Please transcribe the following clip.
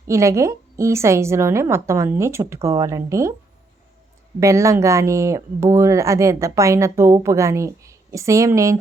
ఇలాగే ఈ సైజులోనే మొత్తం అన్నీ చుట్టుకోవాలండి. బెల్లం కానీ అదే పైన తోపు కానీ సేమ్ నేను.